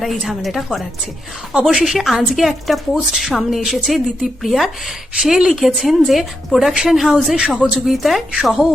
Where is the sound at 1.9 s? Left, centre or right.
Centre.